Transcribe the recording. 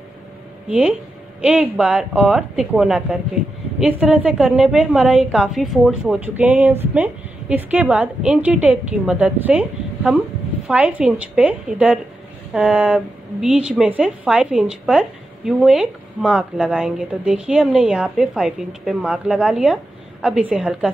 ये एक बार और तिकोना करके इस तरह से करने पे हमारा ये काफ़ी फोल्ड्स हो चुके हैं इसमें। इसके बाद इंची टेप की मदद से हम 5 इंच पे इधर बीच में से 5 इंच पर यूँ एक मार्क लगाएंगे। तो देखिए हमने यहाँ पे 5 इंच पे मार्क लगा लिया। अब इसे हल्का